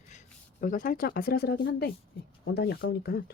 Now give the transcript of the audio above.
여기가 살짝 아슬아슬하긴 한데 원단이 아까우니까.